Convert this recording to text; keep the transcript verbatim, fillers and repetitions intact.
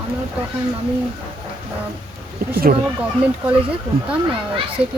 আমার তখন আমি আহ, একটু জোরে। কৃষ্ণনগর গভর্নমেন্ট কলেজে পড়তাম সেকেন্ড।